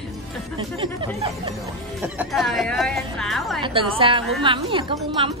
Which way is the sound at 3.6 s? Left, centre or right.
Centre.